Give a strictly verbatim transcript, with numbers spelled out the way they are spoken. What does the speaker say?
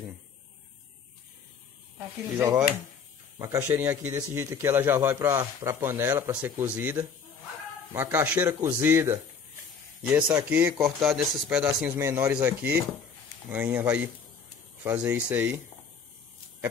Tá aqui E já vai. Macaxeirinha aqui desse jeito aqui, ela já vai pra, pra panela pra ser cozida. Macaxeira cozida. E esse aqui, cortado nesses pedacinhos menores aqui. Manhinha vai fazer isso aí. É.